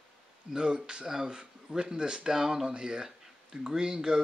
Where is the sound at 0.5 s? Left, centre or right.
Right.